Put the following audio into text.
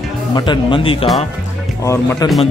Mutton मंदी का। और मटन मंदी।